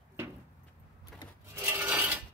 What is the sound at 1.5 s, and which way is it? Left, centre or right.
Mechanisms, centre.